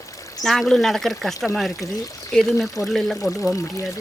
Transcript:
நாங்களும் நடக்கிற கஷ்டமாக இருக்குது. எதுவுமே பொருள் எல்லாம் கொண்டு போக முடியாது.